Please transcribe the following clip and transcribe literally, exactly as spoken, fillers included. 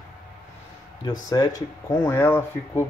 Deu sete. Com ela ficou.